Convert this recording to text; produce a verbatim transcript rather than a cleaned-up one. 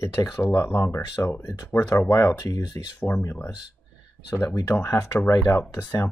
it takes a lot longer. So it's worth our while to use these formulas so that we don't have to write out the sample.